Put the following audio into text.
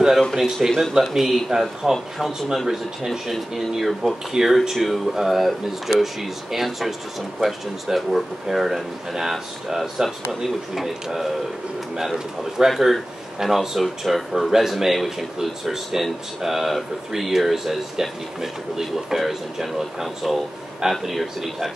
That opening statement, let me call council members' attention in your book here to Ms. Joshi's answers to some questions that were prepared and asked subsequently, which we make a matter of the public record, and also to her resume, which includes her stint for 3 years as Deputy Commissioner for Legal Affairs and General Counsel at the New York City Tax